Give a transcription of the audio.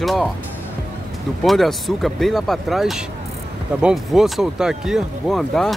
Lá, ó, do Pão de Açúcar, bem lá pra trás, tá bom? Vou soltar aqui, vou andar.